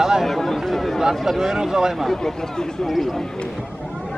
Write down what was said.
Ale láska do Jeruzaléma. Že to umí.